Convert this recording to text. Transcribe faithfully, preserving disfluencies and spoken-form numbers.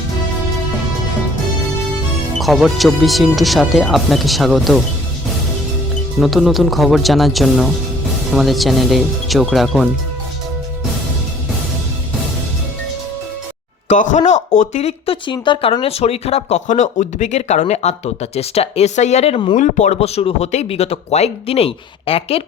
খবর চব্বিশ ইন্টুর সাথে আপনাকে স্বাগত। নতুন নতুন খবর জানার জন্য আমাদের চ্যানেলে চোখ রাখুন। কখনো অতিরিক্ত চিন্তার কারণে শরীর খারাপ, কখনো উদ্বেগের কারণে আত্মহত্যার চেষ্টা। এসআইআর এর মূল পর্ব শুরু হতেই বিগত কয়েকদিনেই একের।